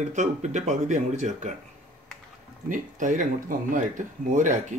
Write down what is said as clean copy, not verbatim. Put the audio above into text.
എടുത്ത ഉപ്പിന്റെ പകുതി അങ്ങോട്ട് ചേർക്കുകയാണ്. ഇനി തൈര് അങ്ങോട്ട് നന്നായിട്ട് മോരാക്കി.